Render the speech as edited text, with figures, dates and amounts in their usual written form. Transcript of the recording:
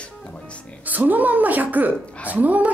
名前ですね。そのまんま100、はい。そのまま。